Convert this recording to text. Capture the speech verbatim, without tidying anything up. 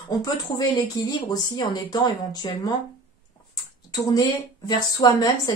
On peut trouver l'équilibre aussi en étant éventuellement tourné vers soi-même.